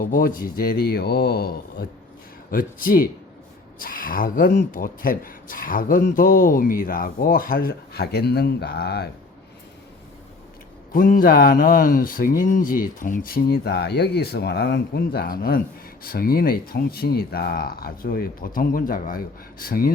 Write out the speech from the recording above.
소보지제리요. 어찌 작은 보탬, 작은 도움이라고 하겠는가? 군자는 성인지 통칭이다. 여기서 말하는 군자는 성인의 통칭이다. 아주 보통 군자가 아니고 성인.